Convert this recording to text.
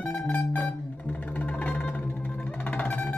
(no speech)